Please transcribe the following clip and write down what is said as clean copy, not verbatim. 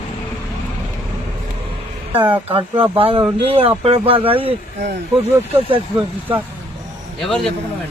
కడుపులో బాధ ఉండి అప్పుడే బాధ అయ్యి పొద్దుకే చచ్చిపోయింది సార్. ఎవరు చెప్పకుండా?